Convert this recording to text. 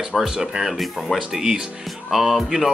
Versa, apparently, from west to east. You know,